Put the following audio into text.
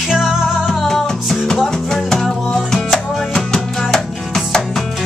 Comes, but for now I'll enjoy my nightly sleep.